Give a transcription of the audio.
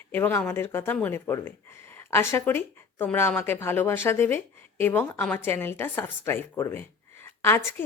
এবং আমাদের কথা মনে পড়বে। আশা করি তোমরা আমাকে ভালোবাসা দেবে এবং আমার চ্যানেলটা সাবস্ক্রাইব করবে। আজকে।